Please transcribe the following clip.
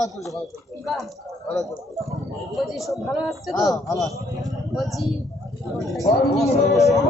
বাহ, বলছি সব ভালো আসছে তো? ভালো। বলছি।